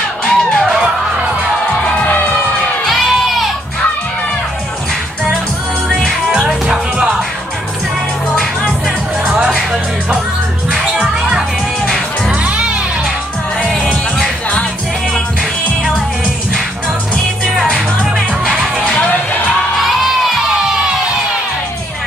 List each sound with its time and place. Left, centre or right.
0.2 s music: centre
2.8 s crowd: centre
5.9 s music: centre
6.7 s music: centre
9.2 s music: centre
10.7 s music: centre
12.4 s music: right
17.7 s music: centre